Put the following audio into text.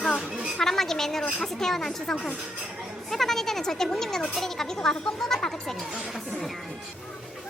바람막이 맨으로 다시 태어난 주성훈. 회사 다닐 때는 절대 못 입는 옷들이니까 미국 와서 뽕 뽑았다, 그치? 똑같습니다.